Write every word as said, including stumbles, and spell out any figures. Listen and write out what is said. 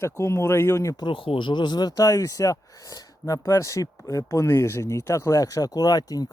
такому районі проходжу. Розвертаюся на першій е, пониженій. Так легше, акуратненько.